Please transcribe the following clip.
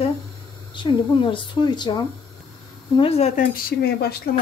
Şimdi bunları soyacağım. Bunları zaten pişirmeye başlamadan.